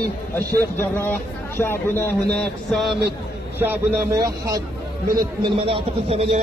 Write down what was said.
الشيخ جراح. شعبنا هناك صامد، شعبنا موحد من مناطق.